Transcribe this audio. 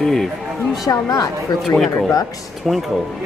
You shall not for 300 bucks. Twinkle.